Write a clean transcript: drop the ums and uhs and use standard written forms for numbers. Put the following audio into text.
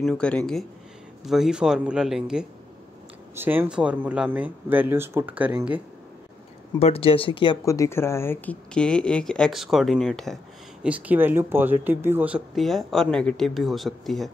करेंगे, वही फार्मूला लेंगे, सेम फार्मूला में वैल्यूज़ पुट करेंगे। बट जैसे कि आपको दिख रहा है कि k एक x coordinate है, इसकी वैल्यू पॉजिटिव भी हो सकती है और नेगेटिव भी हो सकती है।